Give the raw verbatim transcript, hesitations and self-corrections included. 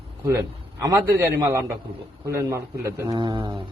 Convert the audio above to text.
খুলেন, আমাদের গাড়ি মাল আমরা খুলবো, খুলেন মাল খুলে দেন। হ্যাঁ।